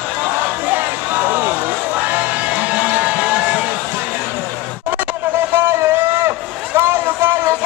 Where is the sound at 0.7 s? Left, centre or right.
Right.